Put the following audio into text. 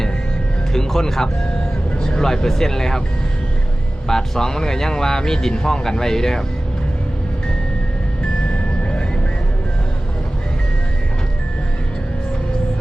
ถึงคนครับ100%เลยครับ บาทสองมันก็ยังว่ามีดินห้องกันไว้อยู่ด้วยครับ